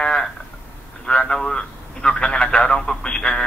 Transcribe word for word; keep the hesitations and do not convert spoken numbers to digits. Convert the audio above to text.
जो है ना वो झुटका लेना चाह रहा हूँ। कोई।